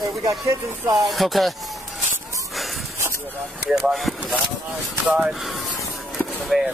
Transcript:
We got kids inside. Okay. We have occupants of the house inside.